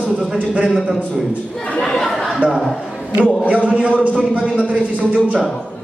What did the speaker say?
Значит, дрэнна танцуюць. Да. Но я уже не говорю, что не павінна трэсціся ў дзяўчат.